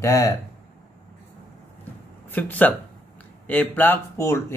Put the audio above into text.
Fifth sum, a black pole.